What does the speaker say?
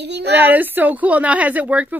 That is so cool. Now, has it worked before?